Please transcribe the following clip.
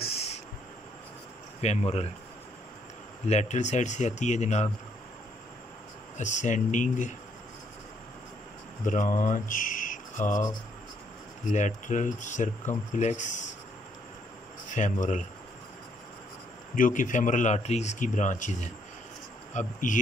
Femoral lateral side से आती है जनाब, ascending branch of lateral circumflex femoral, जो कि फेमोरल आर्टरीज की ब्रांचेज हैं। अब ये।